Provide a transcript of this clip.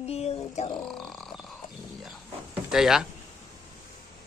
Wow, iya. Udah ya.